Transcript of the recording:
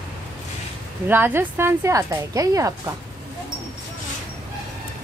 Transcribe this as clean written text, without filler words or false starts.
राजस्थान से आता है क्या ये आपका?